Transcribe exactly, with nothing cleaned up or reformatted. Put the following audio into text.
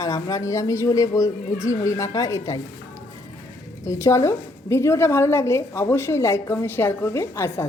আর আমরা নিরামিষ বলে বুঝি মুড়ি মাখা এটাই। তো চলো, ভিডিওটা ভালো লাগলে অবশ্যই like, comment, share করবে আর।